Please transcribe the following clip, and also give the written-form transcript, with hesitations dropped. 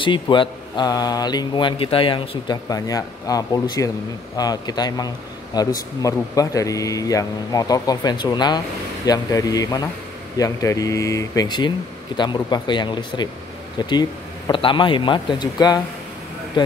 Buat lingkungan kita yang sudah banyak polusi ya teman-teman. Kita emang harus merubah dari yang motor konvensional yang dari mana? Yang dari bensin, kita merubah ke yang listrik. Jadi pertama hemat dan juga.